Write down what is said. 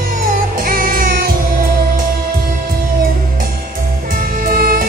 Air.